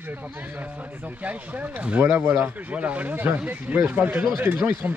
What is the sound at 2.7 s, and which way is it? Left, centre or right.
Speech, right.